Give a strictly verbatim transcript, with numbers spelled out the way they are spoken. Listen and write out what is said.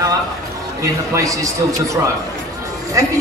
In the places still to throw.